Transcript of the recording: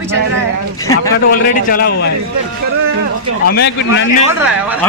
आपका तो ऑलरेडी चला हुआ है। हमें कुछ नन्हे।